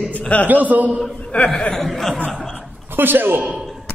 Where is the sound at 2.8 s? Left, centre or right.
Right.